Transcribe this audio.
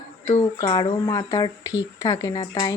তো কারও মাথার ঠিক থাকে না, তাই।